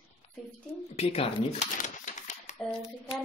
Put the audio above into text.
15. Piekarnik. Piekarnik.